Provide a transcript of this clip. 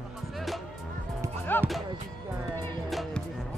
Jusqu'à décembre.